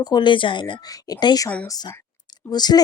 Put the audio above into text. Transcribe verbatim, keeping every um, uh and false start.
কোলে যায় না, এটাই সমস্যা, বুঝলে?